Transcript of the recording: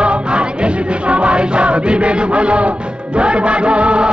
এসেছে সময় সব বিভেদ ভোলো, জোট বাঁধো।